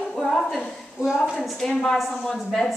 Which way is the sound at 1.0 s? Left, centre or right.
Centre.